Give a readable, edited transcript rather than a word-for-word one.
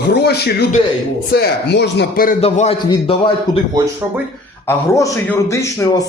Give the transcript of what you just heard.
Гроші людей — це можна передавати, віддавати, куди хочеш робити, а гроші юридичної особи.